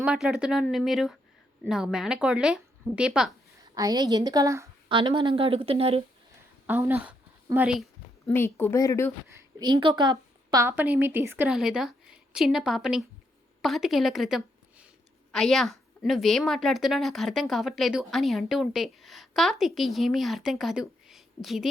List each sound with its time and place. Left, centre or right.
0.0 s a woman's voice: centre
3.8 s a woman's voice: centre
6.7 s a woman's voice: centre
8.3 s speech: centre
9.3 s a woman's voice: centre